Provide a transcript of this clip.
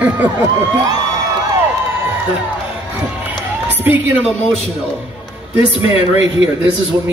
Speaking of emotional, this man right here, this is what me.